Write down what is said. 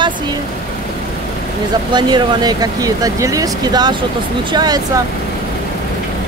Незапланированные какие-то делишки, да, что-то случается.